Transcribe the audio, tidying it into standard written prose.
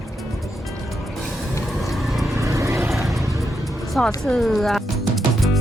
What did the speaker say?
สอเสือ